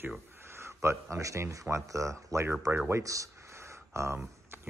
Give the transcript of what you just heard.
But understand if you want the lighter, brighter whites, you